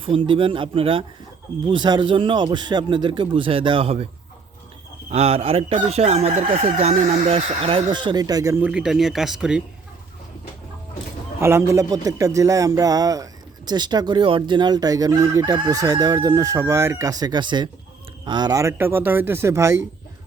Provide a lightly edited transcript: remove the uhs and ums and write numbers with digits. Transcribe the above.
Phone দিবেন, আপনারা বুঝার জন্য অবশ্যই আপনাদেরকে বুঝাই দেওয়া হবে। আর আরেকটা বিষয়, আমাদের কাছে জানেন আমরা 2.5 বছর এই টাইগার মুরগিটা নিয়ে কাজ করি। আলহামদুলিল্লাহ প্রত্যেকটা জেলায় আমরা চেষ্টা করি অরিজিনাল টাইগার মুরগিটা পৌঁছায় দেওয়ার জন্য সবার কাছে কাছে। আর আরেকটা কথা হইতেছে ভাই,